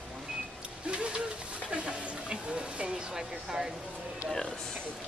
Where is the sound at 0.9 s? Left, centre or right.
Right.